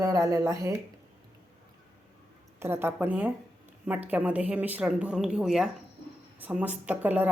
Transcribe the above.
आलेला आहे. तर आता आपण हे मटक्यामध्ये हे मिश्रण भरून घेऊया. असा मस्त कलर.